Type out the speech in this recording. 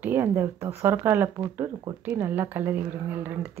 அந்த சொரக்காயில் போட்டு கொட்டி நல்லா கிளறி விடுங்க ரெண்டுத்தையும்.